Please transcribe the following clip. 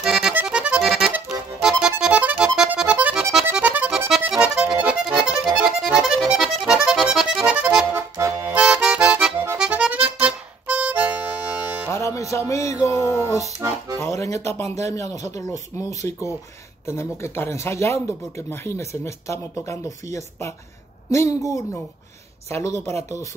Para mis amigos, ahora en esta pandemia nosotros los músicos tenemos que estar ensayando porque imagínense, no estamos tocando fiesta ninguno. Saludos para todos.